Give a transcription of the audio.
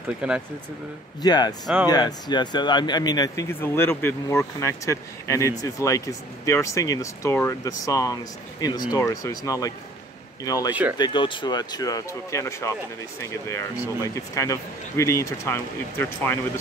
Connected to the? Yes, yes. I mean, I think it's a little bit more connected, and it's like they're singing the songs in the story, so it's not like, you know, like they go to a piano shop and then they sing it there. So like it's kind of really intertwined with the